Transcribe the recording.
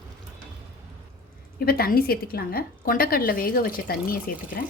இப்போ தண்ணி சேர்த்துக்கலாங்க. கொண்டக்கடலை வேக வச்ச தண்ணியை சேர்த்துக்கிறேன்.